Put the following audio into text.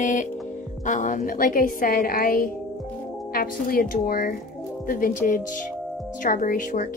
Like I said, I absolutely adore the vintage strawberry shortcake.